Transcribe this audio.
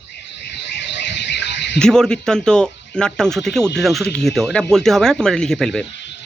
ধীবর বৃত্তান্ত নাট্যাংশ থেকে উদ্ধৃতাংশটি গৃহীত। এটা বলতে হবে না, তোমরা এটা লিখে ফেলবে।